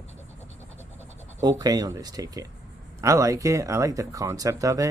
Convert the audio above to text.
Okay on this ticket. I like it. I like the concept of it.